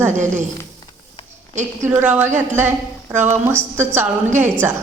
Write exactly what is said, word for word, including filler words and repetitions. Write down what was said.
झालेले. एक किलो रवा घेतलाय, रवा मस्त चाळून घ्यायचा.